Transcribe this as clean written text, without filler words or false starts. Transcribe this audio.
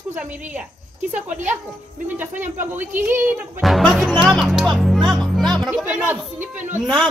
Kuzamiria. Kisa kodi yako, mimi nitafanya mpango wiki hii nitakupatia. Basi mnahama, mnahama, mnahama, nakwambia mnahama. Nipe notes, nipe notes. Mnahama.